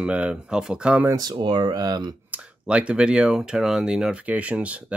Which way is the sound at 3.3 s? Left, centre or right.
Centre.